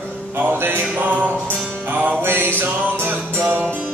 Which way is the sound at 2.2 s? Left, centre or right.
Right.